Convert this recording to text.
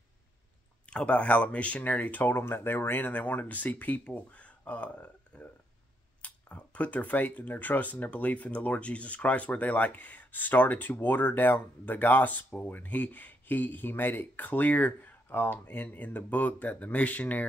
about how a missionary told them that they were in and they wanted to see people put their faith and their trust and their belief in the Lord Jesus Christ, where they like started to water down the gospel. And he made it clear in the book that the missionary